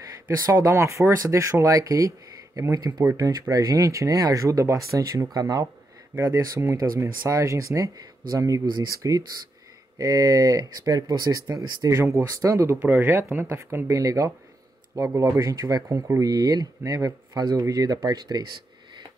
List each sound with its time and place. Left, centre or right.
0.5 s speech: right
11.9 s speech: right
12.8 s speech: right
13.4 s speech: right